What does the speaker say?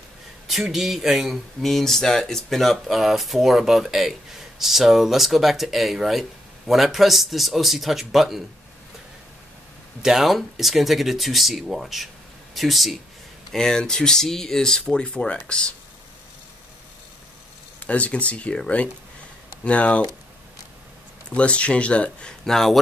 2D means that it's been up 4 above A. So let's go back to A, right? When I press this OCTouch button down, it's going to take it to 2C. Watch. 2C. And 2C is 44x. As you can see here, right? Now, let's change that. Now, what